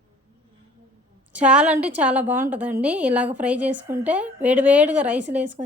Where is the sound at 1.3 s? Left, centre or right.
Centre.